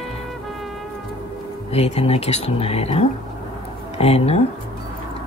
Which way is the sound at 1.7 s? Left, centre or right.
Centre.